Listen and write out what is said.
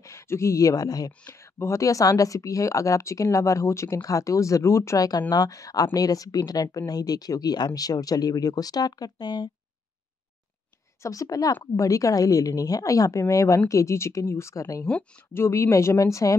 जो कि ये वाला है। बहुत ही आसान रेसिपी है, अगर आप चिकन लवर हो, चिकन खाते हो, ज़रूर ट्राई करना। आपने ये रेसिपी इंटरनेट पर नहीं देखी होगी, I am sure. चलिए वीडियो को स्टार्ट करते हैं। सबसे पहले आपको बड़ी कढ़ाई ले लेनी है। यहाँ पे मैं 1 kg chicken use कर रही हूँ। जो भी मेजरमेंट्स हैं।